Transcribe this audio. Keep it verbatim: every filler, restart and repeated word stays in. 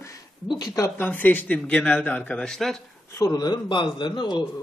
Bu kitaptan seçtiğim genelde arkadaşlar soruların bazılarını o